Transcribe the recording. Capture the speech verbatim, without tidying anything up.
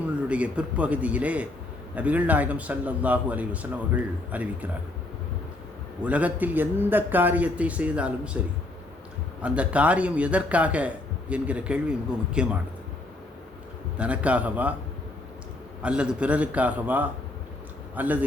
பிற்பகுதியிலே நபிகள் நாயகம் ஸல்லல்லாஹு அலைஹி வஸல்லம் அவர்கள் அறிவிக்கிறார்கள். உலகத்தில் எந்த காரியத்தை செய்தாலும் சரி, அந்த காரியம் எதற்காக என்கிற கேள்வி மிக முக்கியமானது. தனக்காகவா அல்லது பிறருக்காகவா அல்லது